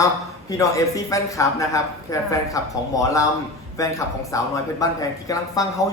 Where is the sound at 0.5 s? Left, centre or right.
Centre.